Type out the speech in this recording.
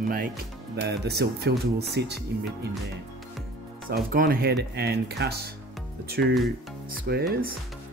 Make the silt filter will sit in there. So I've gone ahead and cut the two squares.